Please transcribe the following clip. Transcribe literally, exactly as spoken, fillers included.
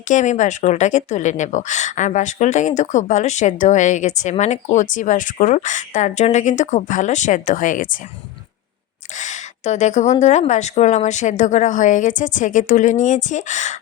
আমি বাঁশকুড়ুলটাকে তুলে নেব। আর বাঁশকুড়ুলটা কিন্তু খুব ভালো সেদ্ধ হয়ে গেছে, মানে কচি বাঁশকুড়ুল, তার জন্য কিন্তু খুব ভালো সেদ্ধ হয়ে গেছে। তো দেখো বন্ধুরা, বাঁশকুড়ুল আমার সেদ্ধ করা হয়ে গেছে, ছেঁকে তুলে নিয়েছি।